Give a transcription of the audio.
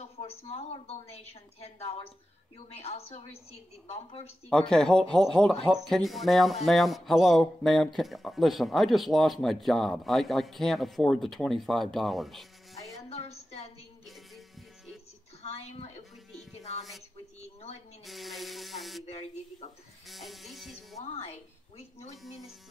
For smaller donation, $10, you may also receive the bumper sticker. Okay, hold, can you, ma'am, hello, ma'am, listen, I just lost my job. I can't afford the $25. I understanding this is a time with the economics, with the new administration can be very difficult. And this is why with new administration,